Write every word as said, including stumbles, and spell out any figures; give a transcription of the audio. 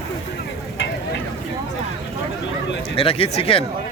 এটা কি চিকেন?